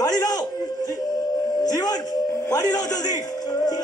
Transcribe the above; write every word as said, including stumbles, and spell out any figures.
पानी लाओ जीवन, पानी लाओ जल्दी।